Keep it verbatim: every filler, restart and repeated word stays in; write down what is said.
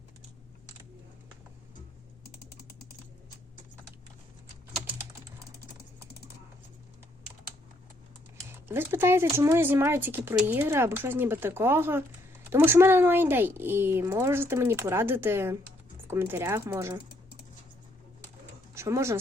І ви спитаєте, чому я знімаю тільки про ігри або щось ніби такого. Тому що в мене немає ідей. І можете мені порадити в коментарях, може. Що можна.